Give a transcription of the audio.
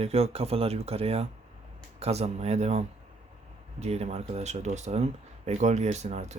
Yok. Kafalar yukarıya, kazanmaya devam diyelim arkadaşlar, dostlarım. Ve gol gelsin artık.